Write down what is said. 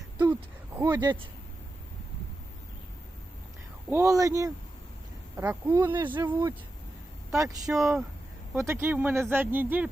Тут ходять олені, ракуни живуть. Так що отакий в мене задній двір.